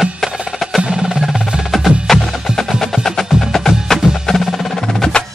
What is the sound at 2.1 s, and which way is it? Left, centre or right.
Music, centre.